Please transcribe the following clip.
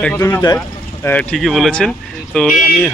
একদমই তাই, ঠিকই বলেছেন। তো আমি।